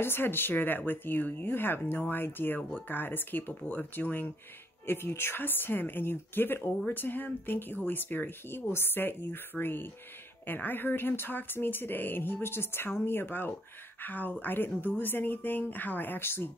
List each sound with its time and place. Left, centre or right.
0.0 s speech: left